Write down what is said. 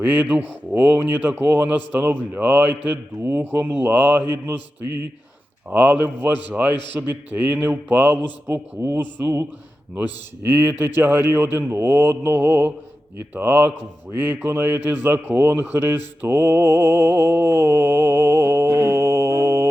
Ви, духовні, такого настановляйте духом лагідності, але вважай, щоб і ти не впав у спокусу, носіте тягарі один одного, і так виконаєте закон Христов.